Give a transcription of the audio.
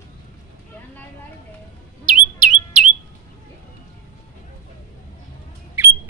Jangan lari-lari deh.